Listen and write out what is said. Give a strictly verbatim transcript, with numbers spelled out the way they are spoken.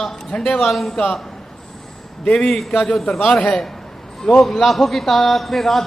झंडे वालन का देवी का जो दरबार है, लोग लाखों की तादाद में रात।